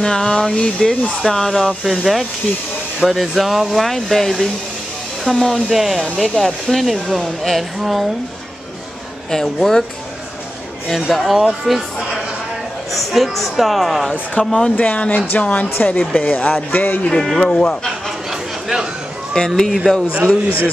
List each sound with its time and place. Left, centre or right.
0.0 s speech: centre
9.3 s speech: centre
11.0 s speech: centre
12.9 s speech: centre
14.4 s a man's voice: left
17.4 s speech: centre
19.3 s speech: centre
20.2 s a man's voice: left